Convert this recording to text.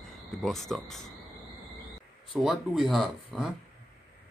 The bus stops. So what do we have? Huh?